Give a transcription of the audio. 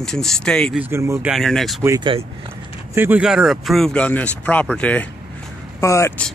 State. He's going to move down here next week. I think we got her approved on this property, but